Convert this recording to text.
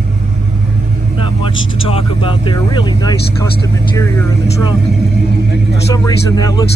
Not much to talk about there. Really nice custom interior in the trunk. For some reason that looks